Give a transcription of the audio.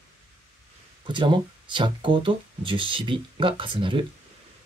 こちらも赤口と十四日が重なる。